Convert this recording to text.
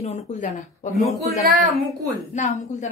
অনুকূল দানা। মুকুল না মুকুল। না, মুকুল দানা।